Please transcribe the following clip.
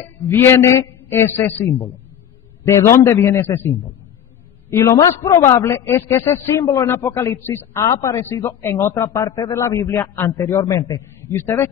Viene ese símbolo? ¿De dónde viene ese símbolo? Y lo más probable es que ese símbolo en Apocalipsis ha aparecido en otra parte de la Biblia anteriormente. Y ustedes